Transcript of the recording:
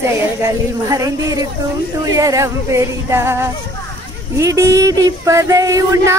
செயல்களில் மறைந்திருக்கும் துயரம் பெரிதா. இடி இடிப்பதை.